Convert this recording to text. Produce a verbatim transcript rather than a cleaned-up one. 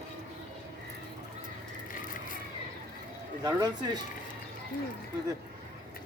ঝাড়ু টানছিস?